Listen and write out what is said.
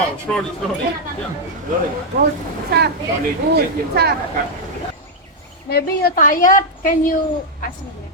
Slowly, slowly. Yeah. Slowly. Maybe you tired, can you ask me?